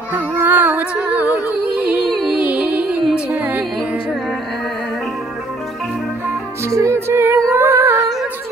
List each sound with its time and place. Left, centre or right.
0.1 s music: right
6.7 s music: right
7.1 s music: right